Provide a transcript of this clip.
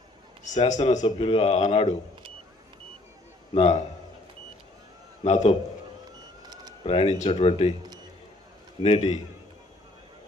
శాసనసభ్యులుగా ఆనాడు నాతో ప్రయాణించినటువంటి నేటి.